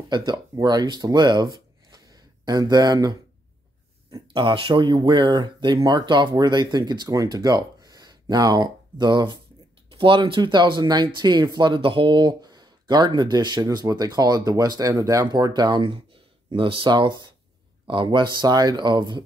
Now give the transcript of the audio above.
at where I used to live, and then show you where they marked off where they think it's going to go. Now, the flood in 2019 flooded the whole Garden Addition, is what they call it, the west end of Davenport, down the south west side of